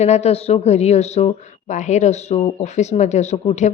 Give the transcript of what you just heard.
किचनात असो, घरी असो, बाहेर असो, ऑफिसमध्ये असो, कुठे.